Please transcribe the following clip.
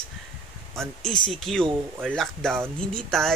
On ECQ or lockdown, hindi tayo.